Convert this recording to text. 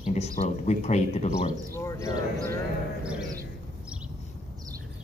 In this world. We pray to the Lord. Lord, hear our prayer.